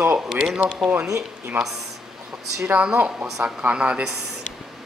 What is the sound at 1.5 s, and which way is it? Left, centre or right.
Speech, right.